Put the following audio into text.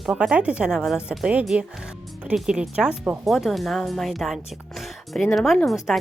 Покатайтеся на велосипеді, приділіть час походу на майданчик. При нормальному стані.